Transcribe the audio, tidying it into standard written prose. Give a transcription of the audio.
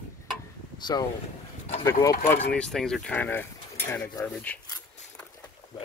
So the glow plugs in these things are kind of garbage. But